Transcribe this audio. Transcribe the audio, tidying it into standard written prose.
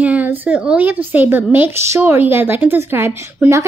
Yeah, that's all you have to say, but make sure you guys like and subscribe. We're not